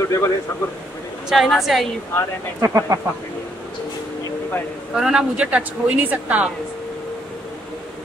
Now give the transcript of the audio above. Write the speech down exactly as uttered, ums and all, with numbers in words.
China से आई है। Corona मुझे टच हो ही नहीं सकता।